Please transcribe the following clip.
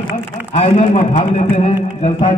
आयोजन में भाग लेते हैं। जनता।